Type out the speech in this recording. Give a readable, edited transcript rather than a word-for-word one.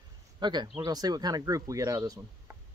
Okay, we're gonna see what kind of group we get out of this one.